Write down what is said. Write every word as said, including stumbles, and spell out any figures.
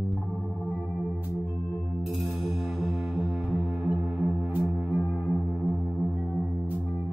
(no speech)